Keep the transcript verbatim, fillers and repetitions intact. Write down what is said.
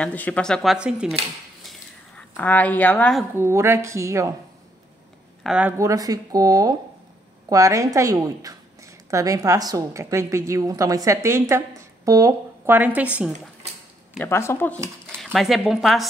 Deixei passar quatro centímetros. Aí a largura aqui, ó. A largura ficou quarenta e oito. Também passou, que a cliente pediu um tamanho setenta por quarenta e cinco. Já passou um pouquinho. Mas é bom passar.